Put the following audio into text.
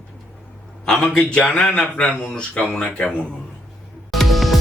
আমাকে জানান আপনার মনস্কামনা কেমন হলো।